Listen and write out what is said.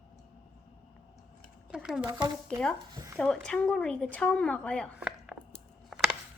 자, 그럼 먹어볼게요. 저 참고로 이거 처음 먹어요.